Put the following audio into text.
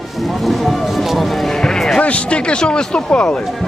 Ви ж тільки що виступали.